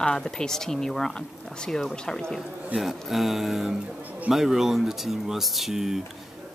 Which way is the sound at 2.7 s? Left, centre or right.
Centre.